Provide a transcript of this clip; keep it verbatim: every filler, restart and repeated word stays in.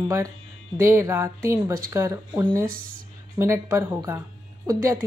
देर रात तीन बजकर उन्नीस मिनट पर होगा। उदय।